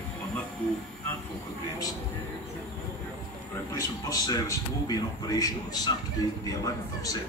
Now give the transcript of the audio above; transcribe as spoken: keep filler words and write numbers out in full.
Linlithgow and Falkirk Grahamston. A replacement bus service will be in operation on Saturday the eleventh of September.